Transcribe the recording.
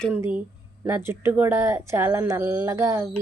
నా జుట్టు కూడా చాలా నల్లగా.